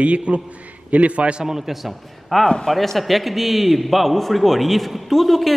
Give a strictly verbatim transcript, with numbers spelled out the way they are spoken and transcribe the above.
Veículo, ele faz essa manutenção. Ah, parece até que de baú frigorífico, tudo que